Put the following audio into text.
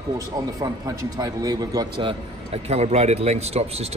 Of course, on the front punching table there, we've got a calibrated length stop system.